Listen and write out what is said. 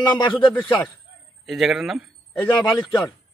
নাম বাসুদেব বিশ্বাস। এই জায়গাটার নাম? এই জায়গা বালিচর।